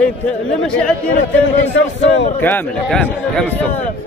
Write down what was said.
لا ماشي عندي أنا. كامل كامل كامل السوق.